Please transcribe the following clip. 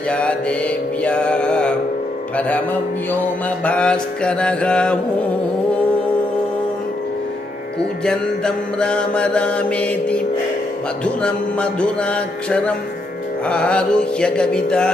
தேவ்யா பரமவ்யோம பாஸ்கரः. கூஜந்தம் Rama ராமேதி Madhuram மதுராட்சரம் ஆருஹ்ய Kavitha.